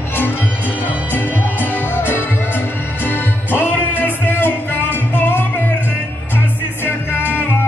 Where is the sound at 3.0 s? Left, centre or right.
Left.